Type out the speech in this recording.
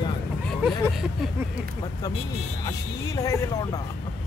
बदतमीज अश्लील है ये लौंडा।